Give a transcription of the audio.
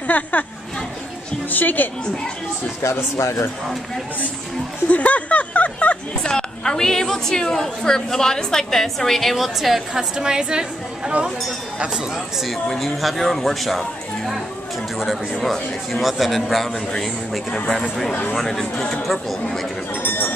Shake it. She's got a swagger. So are we able to, for a bodice like this, are we able to customize it at all? Absolutely. See, when you have your own workshop, you can do whatever you want. If you want that in brown and green, we make it in brown and green. You want it in pink and purple, we make it in pink and purple.